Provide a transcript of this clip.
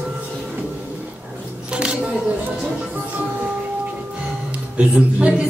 Teşekkür ediyorum hocam. Özür diliyorum. Herkes.